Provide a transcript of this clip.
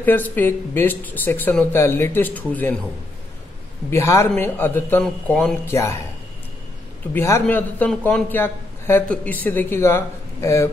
Affairs पे एक best section होता है latest who's and who. Bihar में अद्यतन कौन क्या है, तो बिहार में अद्यतन कौन क्या है, तो इससे देखिएगा।